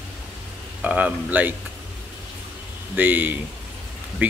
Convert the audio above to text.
Like the big.